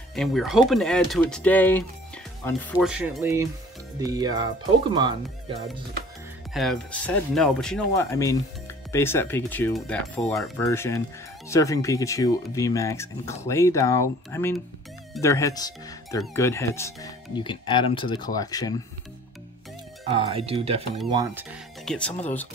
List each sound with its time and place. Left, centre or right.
0.1 s speech: centre
6.5 s speech: centre
20.1 s speech: centre
21.8 s speech: centre